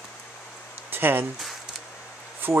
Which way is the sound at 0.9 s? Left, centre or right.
Right.